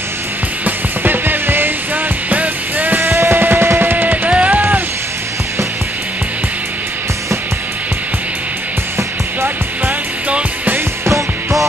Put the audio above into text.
Give me reason, give me. Black men don't need to.